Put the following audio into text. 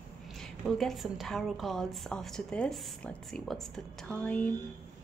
We'll get some tarot cards after this. Let's see what's the time.